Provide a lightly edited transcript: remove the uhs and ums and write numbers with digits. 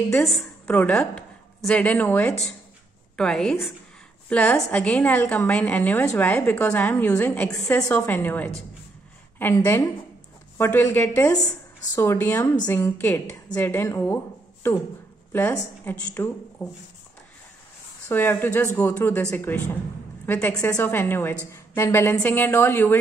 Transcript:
This product ZnOH twice plus again I will combine NaOH. Why? Because I am using excess of NaOH. And then what we'll get is sodium zincate ZnO2 plus H2O. So you have to just go through this equation with excess of NaOH. Then balancing and all you will